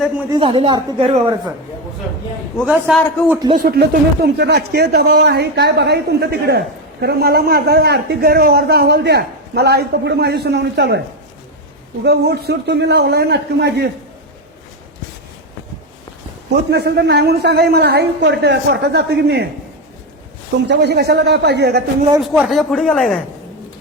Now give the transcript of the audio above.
मध्ये झालेल्या आर्थिक गैरव्यवहाराचं उगा सारखं उठलं सुटलं तुम्ही, तुमचं राजकीय दबाव आहे काय बघाय तुमचं तिकडं. खरं मला माझा आर्थिक गैरव्यवहाराचा अहवाल द्या. मला आयुक्त पुढे माझी सुनावणी चालू आहे. उगा उठ सूट तुम्ही लावलाय नाटकं माझी. होत नसेल तर नाही म्हणून सांगाय मला. आहे कोर्टात जातो की मी. तुमच्यापाशी कशाला काय पाहिजे का? तुम्ही काय कोर्टाच्या पुढे गेलाय काय?